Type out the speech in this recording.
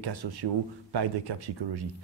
Cas sociaux, pas avec des cas psychologiques.